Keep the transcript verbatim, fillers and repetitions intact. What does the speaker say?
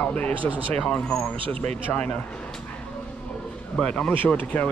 Nowadays, it doesn't say Hong Kong, it says made in China. But I'm gonna show it to Kelly.